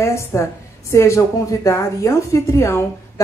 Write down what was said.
Festa seja o convidado e anfitrião.